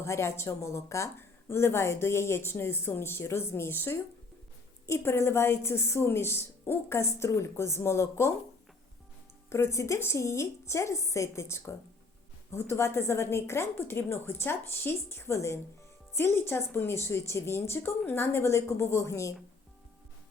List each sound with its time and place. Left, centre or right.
0.0 s a woman's voice: left
9.5 s a woman's voice: left